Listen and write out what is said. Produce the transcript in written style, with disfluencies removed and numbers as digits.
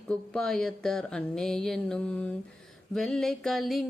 குப்பாயத்தார் அன்னே என்னும் வெள்ளை.